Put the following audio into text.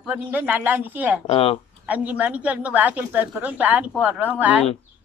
இருந்து நல்லா இருந்துச்சு. 5 மணிக்கு இருந்து வாசல் பெருக்கிறோம், சாணி போடுறோம்.